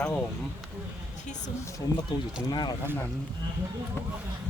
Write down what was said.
ครับผม ที่ซุ้ม ซุ้มประตูอยู่ตรงหน้าเราเท่านั้น